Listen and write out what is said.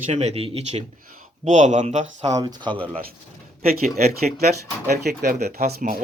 Geçemediği için bu alanda sabit kalırlar. Peki erkekler? Erkeklerde tasma